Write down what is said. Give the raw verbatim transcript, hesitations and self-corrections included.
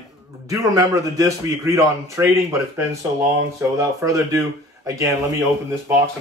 Do remember the disc we agreed on trading, but it's been so long. So without further ado, again, let me open this box.